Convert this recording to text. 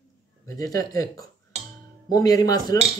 Vedete? Ecco. Mo mi è rimasto il.